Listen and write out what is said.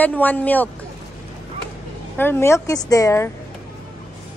And one milk. Her milk is there.